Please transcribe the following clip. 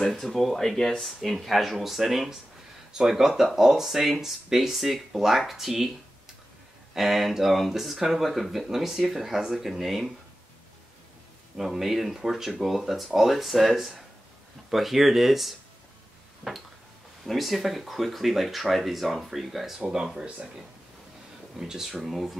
Presentable, I guess, in casual settings. So I got the AllSaints Basic Black Tee, and this is kind of like a, let me see if it has like a name. No, made in Portugal, that's all it says. But here it is. Let me see if I could quickly like try these on for you guys. Hold on for a second. Let me just remove